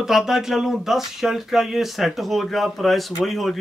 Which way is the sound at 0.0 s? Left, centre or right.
Centre.